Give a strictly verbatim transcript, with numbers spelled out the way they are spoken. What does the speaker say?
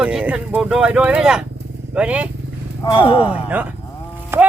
จิตบ่โดยโดยไหมจ้ะโดยนี้ โอ้ยเนาะ